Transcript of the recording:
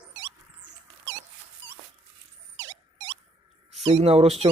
Sygnał